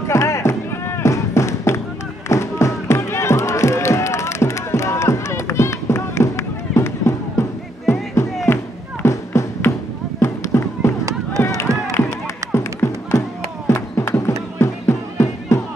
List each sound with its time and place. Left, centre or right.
0.0 s music: left
9.0 s a sound: left
11.3 s run: left
12.5 s music: left
13.7 s a sound: left
14.6 s music: left